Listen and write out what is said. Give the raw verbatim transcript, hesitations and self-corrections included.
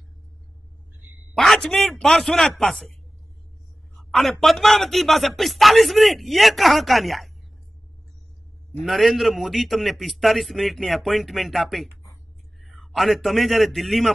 પાંચ મિનિટ પાર્શ્વનાથ પાસે અને પદ્માવતી પાસે પિસ્તાલીસ મિનિટ, એ કહાં કા ન્યાય? નરેન્દ્ર મોદી તમને પિસ્તાલીસ મિનિટની એપોઇન્ટમેન્ટ આપે અને તમે જ્યારે દિલ્હીમાં